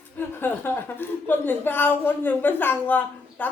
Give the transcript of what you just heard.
คนหนึ่งไปเอาคนหนึ่งไปสั่งว่า